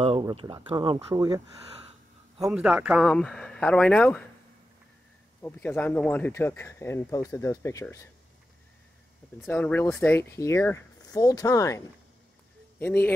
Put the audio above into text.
Realtor.com, Trulia, Homes.com. How do I know? Well, because I'm the one who took and posted those pictures. I've been selling real estate here full time in the